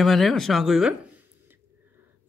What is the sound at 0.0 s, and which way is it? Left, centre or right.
Speech, centre.